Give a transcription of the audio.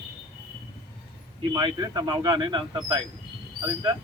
ಈ ಮಾಹಿತಿನ ತಮ್ಮ ಅವಗಾಹನೆ ನಾನು ತರ್ತಾ ಇದ್ದೀನಿ. ಅದರಿಂದ.